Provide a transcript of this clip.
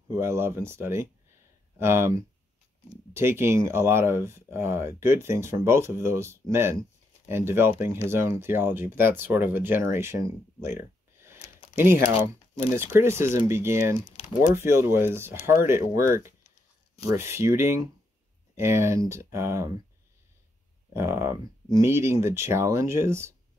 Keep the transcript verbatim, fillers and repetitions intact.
who I love and study, um, taking a lot of uh, good things from both of those men and developing his own theology, but that's sort of a generation later. Anyhow, when this criticism began, Warfield was hard at work refuting and um, um, meeting the challenges.